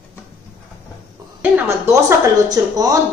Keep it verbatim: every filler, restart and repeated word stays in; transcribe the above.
நம்ம தோசைக்கல் வச்சிருக்கோம்.